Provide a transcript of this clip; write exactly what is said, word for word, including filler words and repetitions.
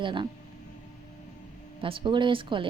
కదా, పసుపు కూడా వేసుకోవాలి.